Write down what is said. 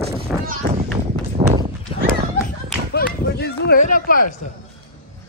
Foi de zoeira, parça.